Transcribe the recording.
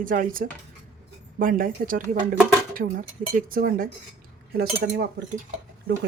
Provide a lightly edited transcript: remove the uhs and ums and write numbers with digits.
जाळीचं भांडं आहे, त्याच्यावर हे भांडं मी ठेवणार. हे केकचं भांडं आहे, ह्यालासुद्धा मी वापरते. ढोकळा.